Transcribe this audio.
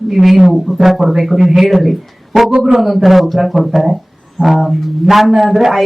ನೀವೇನು ಉತ್ತರ ಕೊಡ್ಬೇಕು? ನೀವು ಹೇಳಿದ್ರಿ, ಒಬ್ಬೊಬ್ರು ಒಂದೊಂದ್ ತರ ಉತ್ತರ ಕೊಡ್ತಾರೆ. ನಾನು ಅಂದ್ರೆ ಐ.